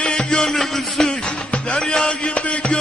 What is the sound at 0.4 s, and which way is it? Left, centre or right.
Music, centre.